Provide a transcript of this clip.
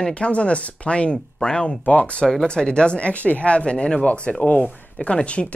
And it comes on this plain brown box, so it looks like it doesn't actually have an inner box at all. They kind of cheaped